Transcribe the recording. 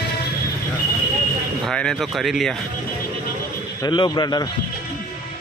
भाई ने तो कर ही लिया। Hello brother.